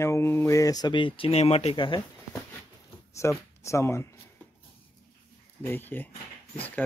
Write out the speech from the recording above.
ये सभी चिनाई माटी का है सब सामान। देखिए इसका।